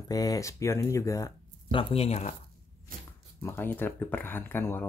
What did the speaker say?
Sampai spion ini juga lampunya nyala, makanya tetap dipertahankan walau.